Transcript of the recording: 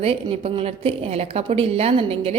ഇനിയിപ്പോൾ നിങ്ങളടുത്ത് ഏലക്കാപ്പൊടി ഇല്ലയെന്നുണ്ടെങ്കിൽ